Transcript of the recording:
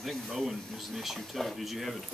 I think mowing is an issue too. Did you have it?